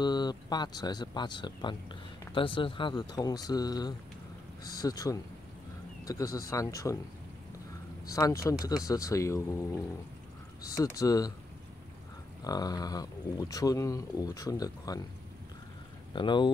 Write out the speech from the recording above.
8尺还是8尺半，但是它的通是4寸，这个是3寸，3寸这个10尺有4只，5寸5寸的宽，然后。